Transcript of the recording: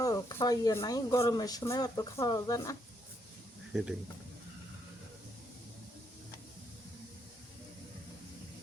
খাওয়াইয়ে নাই, গরমের সময় অত খাওয়া যায় না। সেটাই।